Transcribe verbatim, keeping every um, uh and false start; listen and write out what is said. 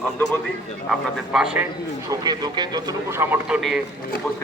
অদ্যবধি আপনাদের পাশে সুখে দুঃখে যতটুকু সামর্থ্য নিয়ে উপস্থিত।